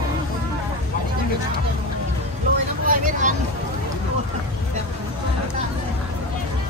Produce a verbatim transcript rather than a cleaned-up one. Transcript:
โรยน้ำอ้อยไม่ทัน